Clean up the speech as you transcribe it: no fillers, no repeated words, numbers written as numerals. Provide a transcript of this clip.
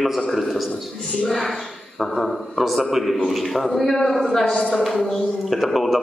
Закрыта, значит. Спасибо. Ага. Просто забыли вы уже, да? Ну, я как-то дальше столкнула жизнь. Это было давно.